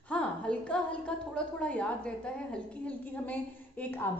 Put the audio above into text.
हाँ, हल्का हल्का थोड़ा थोड़ा याद रहता है, हल्की हल्की हमें एक आभास।